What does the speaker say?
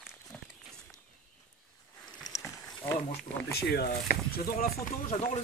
Oh, moi je peux pas m'empêcher. J'adore la photo, j'adore le